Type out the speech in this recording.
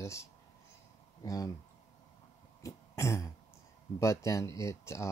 This, but then it